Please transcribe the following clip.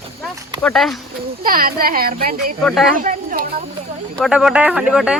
പോട്ടെ പോട്ടെ പോട്ടെ പോട്ടെ, വണ്ടി പോട്ടെ.